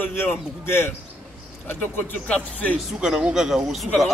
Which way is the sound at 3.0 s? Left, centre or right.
Centre.